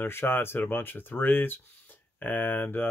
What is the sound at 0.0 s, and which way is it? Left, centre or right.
Speech, left.